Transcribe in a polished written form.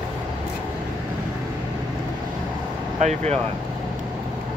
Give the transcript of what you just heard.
How you feeling?